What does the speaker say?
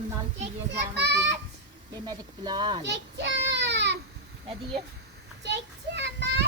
Alıp yiyeceğimizi yemedik bile hali. Çekeceğim. Ne diyor? Çekeceğim ben.